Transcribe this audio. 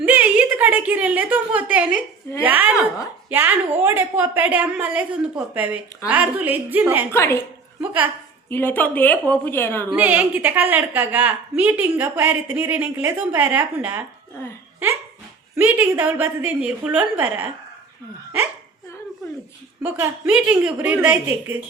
ನೇ ಈತ ಕಡೆ ಕಿರೆಲ್ಲೇ ತುಂಬೋತೇನೆ. ಯಾನು ಯಾನು ಓಡೆ ಪೋಪೆಡೆ ಅಮ್ಮಲ್ಲೇ ತುಂದು ಪೋಪೆವೆ ಆರ್ತುಲೆ ಇಜ್ಜಿಂದೆ. ಕಡೆ. ಮುಖ. ಇಲ್ಲ ತೊಂದೇ ಪೋಪುಜೆ ನಾನು. ನೇ ಎಂಕಿತೆ ಕಲ್ಲಡ್ಕಾಗ ಮೀಟಿಂಗ್ ಪೋಯಾರಿತ್ತು ನೀರೇನ ಎಂಕ್ಲೆ ತುಂಪಾರ ಆಪುಂಡ? ಮೀಟಿಂಗ್ ದವಲ್ ಬರ್ತದೆ ನೀರು ಕುಲೋನ್ ಬರ. ಬೊಕ ಮೀಟಿಂಗ್ ಇರ್ದಾಯ್ತೆಕ್.